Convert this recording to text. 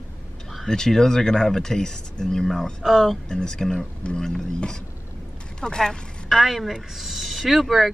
The Cheetos are going to have a taste in your mouth. Oh. And it's going to ruin these. Okay. I am super